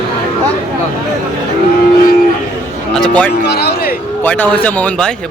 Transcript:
আচ্ছা, কয়টা হয়েছে মোহন ভাই?